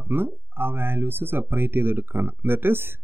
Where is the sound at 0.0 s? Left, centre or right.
Right.